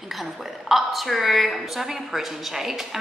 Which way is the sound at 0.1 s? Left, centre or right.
Centre.